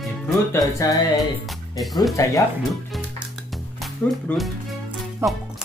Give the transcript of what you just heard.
Et prout, ça, et prout, saya prout. Prout, prout.